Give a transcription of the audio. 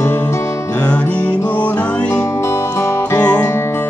何もない。